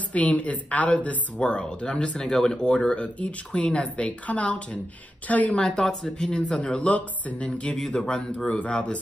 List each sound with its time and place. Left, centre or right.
0.1 s speech: left; by 2.6 s centre
2.6 s a woman's voice: left
5.6 s speech: centre
6.1 s speech: left
8.0 s speech: left